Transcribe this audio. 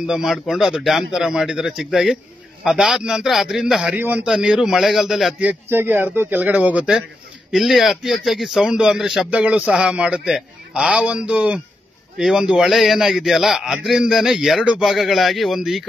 ಮಾಡ್ಕೊಂಡು ಅದು ಡ್ಯಾಮ್ ತರ ಮಾಡಿದರೆ ಚಿಕ್ಕದಾಗಿ. ಅದಾದ ನಂತರ ಅದರಿಂದ ಹರಿಯುವಂತ ನೀರು ಮಳೆಗಾಲದಲ್ಲಿ ಅತಿ ಹೆಚ್ಚಾಗಿ ಹರಿದು ಕೆಳಗಡೆ ಹೋಗುತ್ತೆ. ಇಲ್ಲಿ ಅತಿ ಹೆಚ್ಚಾಗಿ ಸೌಂಡ್ ಅಂದ್ರೆ ಶಬ್ದಗಳು ಸಹ ಮಾಡುತ್ತೆ. ಈ ಒಂದು ಹೊಳೆ ಏನಾಗಿದೆಯಲ್ಲ, ಅದರಿಂದನೇ ಎರಡು ಭಾಗಗಳಾಗಿ ಒಂದು ಈ.